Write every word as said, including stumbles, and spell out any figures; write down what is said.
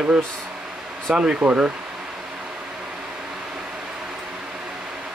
Sound recorder.